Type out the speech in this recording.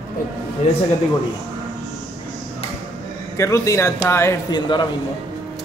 En esa categoría. ¿Qué rutina estás ejerciendo ahora mismo?